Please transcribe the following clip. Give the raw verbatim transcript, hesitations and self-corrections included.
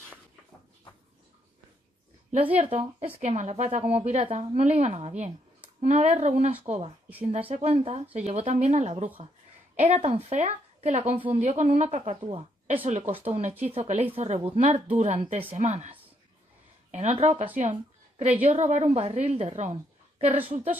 Lo cierto es que Malapata como pirata no le iba nada bien. Una vez robó una escoba y sin darse cuenta se llevó también a la bruja. Era tan fea que la confundió con una cacatúa. Eso le costó un hechizo que le hizo rebuznar durante semanas. En otra ocasión creyó robar un barril de ron, que resultó